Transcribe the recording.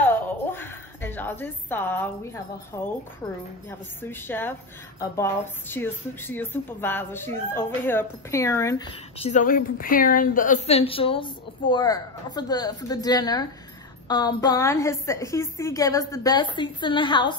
So, as y'all just saw, we have a whole crew. We have a sous chef, a boss. She a supervisor. She's over here preparing. She's over here preparing the essentials for the dinner. Bon has said he gave us the best seats in the house.